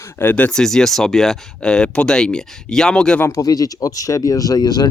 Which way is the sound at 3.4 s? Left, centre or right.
Left.